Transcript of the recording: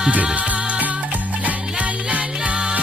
Gidelim.